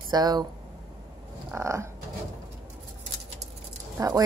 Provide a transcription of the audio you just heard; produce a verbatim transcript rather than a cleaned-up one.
So, uh, that way.